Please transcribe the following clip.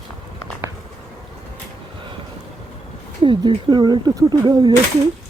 এই যে এখানে একটা ছোট গাড়ি আছে।